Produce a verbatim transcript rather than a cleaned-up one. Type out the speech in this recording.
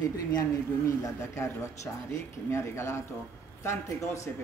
Nei primi anni duemila da Carlo Acciari, che mi ha regalato tante cose per